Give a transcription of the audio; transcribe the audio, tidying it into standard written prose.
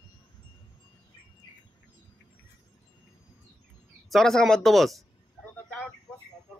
Sa oras ka madto, boss?